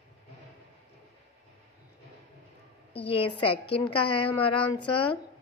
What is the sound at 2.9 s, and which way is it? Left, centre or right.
A woman's voice, left.